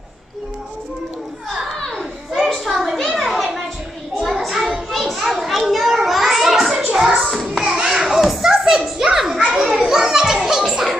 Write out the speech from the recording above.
First time I've ever had magic pizza. I know, right? Sausages. Oh, sausage, yum! More magic pizza.